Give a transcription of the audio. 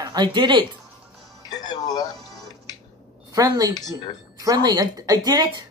I did it! Friendly, I did it!